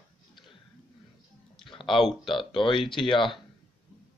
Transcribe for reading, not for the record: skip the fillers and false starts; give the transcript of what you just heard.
Auttaa toisia.